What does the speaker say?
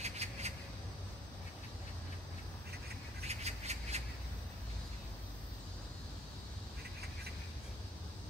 (no speech)